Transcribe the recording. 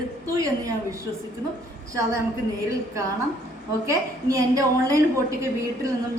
എടുത്തു എന്ന് ഞാൻ വിശ്വസിക്കുന്നു. പക്ഷെ അത് നമുക്ക് നേരിൽ കാണാം. ഓക്കെ, ഇനി എന്റെ ഓൺലൈൻ ബോട്ടിക്ക് വീട്ടിൽ നിന്നും.